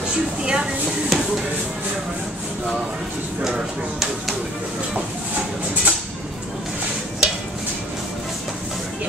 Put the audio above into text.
Shoot the oven. No, it's just for her. It's really for her.